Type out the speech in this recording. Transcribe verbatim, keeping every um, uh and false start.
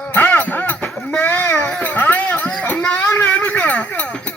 ఆ, అమ్మా, ఆ. అమ్మా రేణుక.